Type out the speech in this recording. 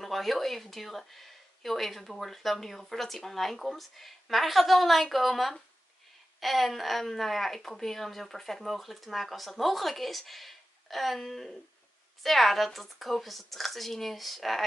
Nog wel heel even duren. Heel even behoorlijk lang duren voordat hij online komt. Maar hij gaat wel online komen. En nou ja, ik probeer hem zo perfect mogelijk te maken als dat mogelijk is. En ja, ik hoop dat het terug te zien is.